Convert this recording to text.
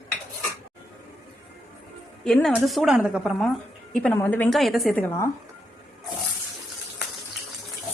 எண்ணெய் வந்து சூடானதுக்கு அப்புறமா இப்போ நம்ம வந்து வெங்காயத்தை சேர்த்துக்கலாம்.